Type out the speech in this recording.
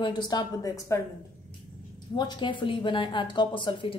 Going to start with the experiment. Watch carefully when I add copper sulfate.